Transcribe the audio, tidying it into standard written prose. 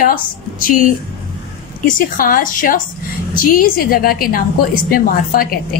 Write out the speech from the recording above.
किसी ख़ास शख्स, चीज़ या जगह के नाम को इस्म मारफा कहते हैं।